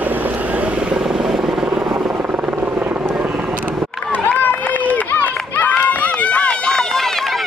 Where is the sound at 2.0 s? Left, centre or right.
Right.